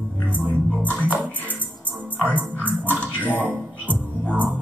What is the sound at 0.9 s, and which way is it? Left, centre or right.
Music, right.